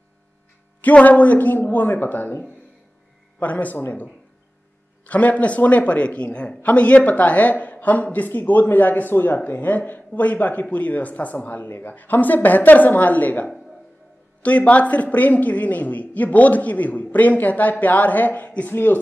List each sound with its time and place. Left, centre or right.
0.7 s a woman's voice: left
5.0 s a woman's voice: left